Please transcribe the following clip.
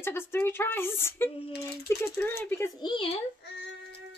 It took us 3 tries to get through it because Ian.